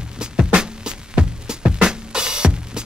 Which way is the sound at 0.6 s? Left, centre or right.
Right.